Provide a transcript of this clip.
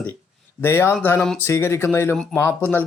ദയാധനം സ്വീകരിക്കുന്നതിലും മാപ്പ്.